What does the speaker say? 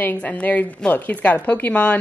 Things. And there, look, he's got a Pokemon.